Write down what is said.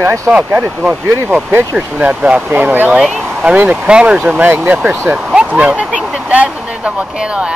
I saw, God, it's the most beautiful pictures from that volcano. Oh, really? Though. I mean, the colors are magnificent. That's one of the things it does when there's a volcano.